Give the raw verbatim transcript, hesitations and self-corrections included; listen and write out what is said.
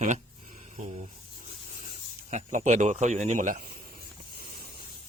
เห็นไหม โอ้ อ่ะลองเปิดดูเขาอยู่ในนี้หมดแล้ว